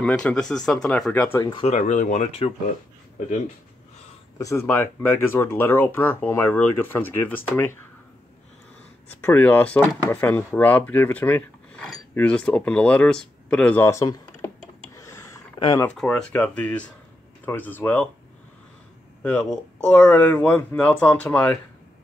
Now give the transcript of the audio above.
I mentioned this is something I forgot to include. I really wanted to, but I didn't. This is my Megazord letter opener. One of my really good friends gave this to me. It's pretty awesome. My friend Rob gave it to me. Use this to open the letters, but it is awesome. And of course, got these toys as well. Yeah, well, already one. Now it's on to my